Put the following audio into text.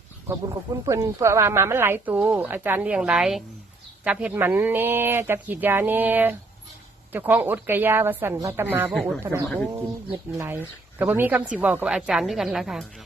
ขอบคุณขอบคุณเพิ่นเพื่อว่าหมามันหลายตัวอาจารย์เลี้ยงหลาย จับเฮ็ดหมันแน่จับฉีดยาแน่ เจ้าของอดกะยาว่าสั่นว่าแตมาบ่อดพะนะโอ้เงึดไหลายก็บ่มีคำสิเว้ากับอาจารย์ด้วยกันล่ะค่ะ